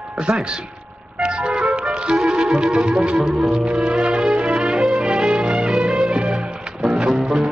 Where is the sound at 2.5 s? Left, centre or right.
Centre.